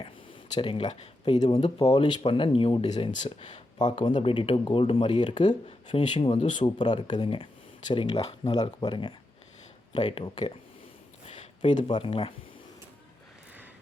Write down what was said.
சரிங்களா? இப்போ இது வந்து பாலிஷ் பண்ண நியூ டிசைன்ஸு. பார்க்க வந்து அப்படியே டிட்டோ கோல்டு மாதிரியே இருக்குது. ஃபினிஷிங் வந்து சூப்பராக இருக்குதுங்க. சரிங்களா? நல்லாயிருக்கு பாருங்கள். Right, okay. இப்போ இது பாருங்களேன்.